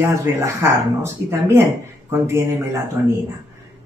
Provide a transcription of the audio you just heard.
Relajarnos y también contiene melatonina.